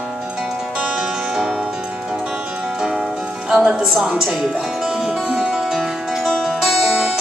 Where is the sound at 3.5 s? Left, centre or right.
Centre.